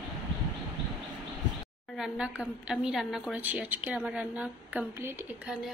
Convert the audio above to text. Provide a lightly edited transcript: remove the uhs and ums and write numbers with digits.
আমি রান্না করেছি আজকে, আমার রান্না কমপ্লিট। এখানে।